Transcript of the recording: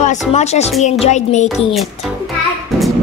As much as we enjoyed making it.